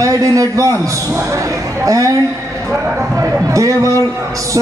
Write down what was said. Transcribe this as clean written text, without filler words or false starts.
In advance, and they were.